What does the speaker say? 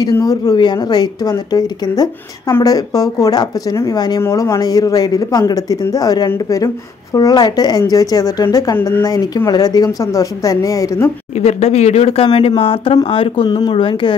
200 രൂപയാണ് റേറ്റ് വന്നിട്ട് ഇരിക്കുന്നത്. നമ്മുടെ ഇപ്പോൾ കൂടെ അപ്പച്ചനും ഇവാനിയ മോളുമാണ് ഈ ഒരു റൈഡിൽ പങ്കെടുത്തിരുന്നത്. അവർ രണ്ടുപേരും ഫുള്ളായിട്ട് എൻജോയ് ചെയ്തിട്ടുണ്ട്. കണ്ടെന്ന് എനിക്കും വളരെയധികം സന്തോഷം തന്നെയായിരുന്നു. ഇവരുടെ വീഡിയോ എടുക്കാൻ വേണ്ടി മാത്രം ആ ഒരു കുന്ന് മുഴുവൻ കയറി.